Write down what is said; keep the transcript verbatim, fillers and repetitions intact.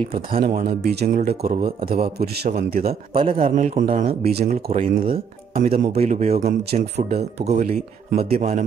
പ്രധാനമാണ് ബീജങ്ങളുടെ കുറവ് അഥവാ പുരുഷവന്ധ്യത. പല കാരണങ്ങൾ കൊണ്ടാണ് ബീജങ്ങൾ കുറയുന്നത്. അമിത മൊബൈൽ ഉപയോഗം, ജങ്ക് ഫുഡ്, പുകവലി, മദ്യപാനം.